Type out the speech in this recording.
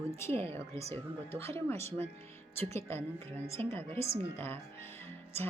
티예요. 그래서 이런 것도 활용하시면 좋겠다는 그런 생각을 했습니다. 자.